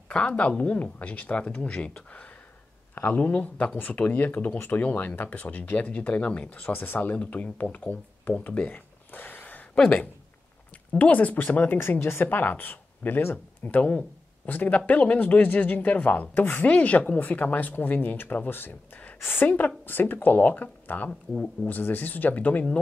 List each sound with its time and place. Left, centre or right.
0.1 s speech: left
2.9 s a sound: left
3.2 s speech: left
11.8 s speech: left